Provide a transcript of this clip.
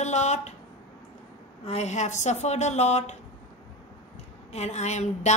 A lot. I have suffered a lot and I am done.